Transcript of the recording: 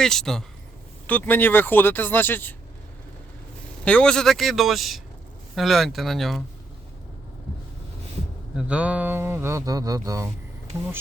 Тут мені виходити, значить. І ось такий дощ. Гляньте на нього. Да. Ну.